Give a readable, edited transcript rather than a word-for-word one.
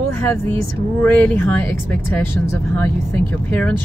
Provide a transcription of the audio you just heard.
All have these really high expectations of how you think your parents